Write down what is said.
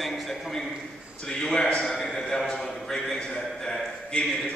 Things that coming to the U.S., and I think that that was one of the great things that gave me a different